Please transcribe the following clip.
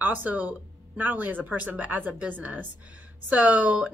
Also, not only as a person, but as a business. So